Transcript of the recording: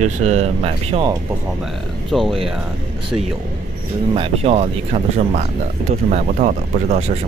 就是买票不好买，座位啊是有，就是买票一看都是满的，都是买不到的，不知道是什么。